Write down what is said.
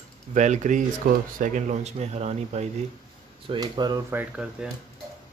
Valkyrie इसको second launch में हरा नहीं पाई थी। सो एक बार और फाइट करते हैं।